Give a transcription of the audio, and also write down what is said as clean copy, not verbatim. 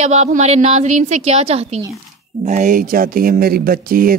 अब आप हमारे नाजरीन से क्या चाहती हैं? मैं यही चाहती हूँ, मेरी बच्ची है।